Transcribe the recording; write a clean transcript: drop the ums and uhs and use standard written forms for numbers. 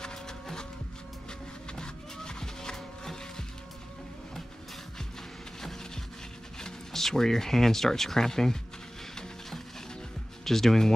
I swear your hand starts cramping. Just doing